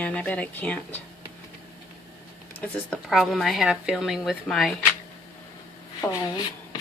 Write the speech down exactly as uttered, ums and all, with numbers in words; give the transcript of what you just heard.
I bet I can't. This is the problem I have filming with my phone.